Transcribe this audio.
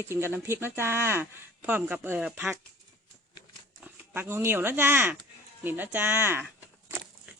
กินกับน้ำพริกเนาะจ้า พร้อมกับผัก ปักงูเงี้ยวเนาะจ้า นี่เนาะจ้า